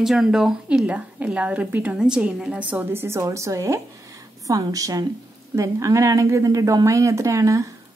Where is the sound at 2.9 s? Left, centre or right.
Right.